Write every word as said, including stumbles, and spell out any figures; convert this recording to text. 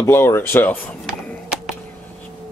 The blower itself.